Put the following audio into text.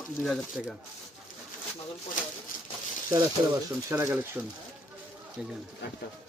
2000 টাকা। সেরা সেরা ভার্সন, সেরা কালেকশন। এই যে। একটা।